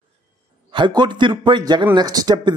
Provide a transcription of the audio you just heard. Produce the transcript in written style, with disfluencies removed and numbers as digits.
High court తీర్పుపై Jagan next step.